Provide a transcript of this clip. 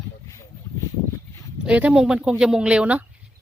เออถ้ามุงมันคงจะมุงเร็วเนาะ